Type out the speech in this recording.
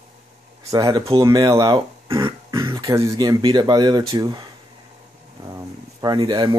So I had to pull a male out because he's getting beat up by the other two. Probably need to add more.